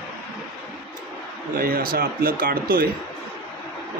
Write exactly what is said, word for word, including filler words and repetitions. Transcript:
बघा, हे असं आतलं काढतोय.